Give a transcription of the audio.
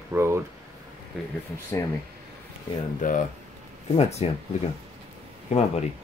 Road. Here comes Sammy. And come on, Sam. Look at him. Come on, buddy.